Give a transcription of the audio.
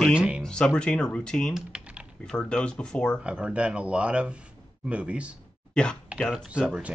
Subroutine or routine. We've heard those before. I've heard that in a lot of movies. Yeah, that's subroutine.